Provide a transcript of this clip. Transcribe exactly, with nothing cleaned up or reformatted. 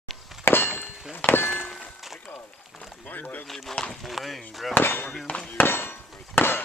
Okay. Mike doesn't even want to hold this. Okay, and grab the door handle.